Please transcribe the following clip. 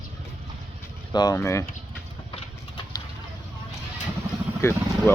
그 다음에 그 뭐야.